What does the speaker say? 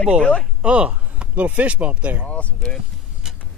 Boy. Billy. Little fish bump there. Awesome, dude.